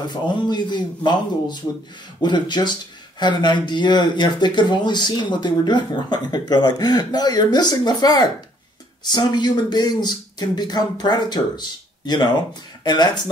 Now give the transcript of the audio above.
If only the Mongols would have just had an idea, if they could have only seen what they were doing wrong. I go like, no, you're missing the fact. Some human beings can become predators, and that's